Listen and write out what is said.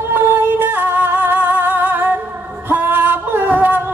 ไม่นานพาเมือง